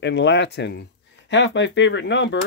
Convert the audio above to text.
In Latin. Half my favorite number.